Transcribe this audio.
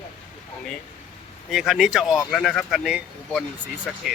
ตรงนี้ นี่คันนี้จะออกแล้วนะครับคันนี้อุบลศรีสะเกษ